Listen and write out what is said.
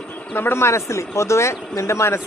നമ്മുടെ മനസ്സിൽ പൊതുവെ നിന്റെ മനസ്സിൽ.